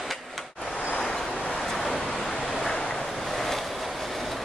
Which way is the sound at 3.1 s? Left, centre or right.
Centre.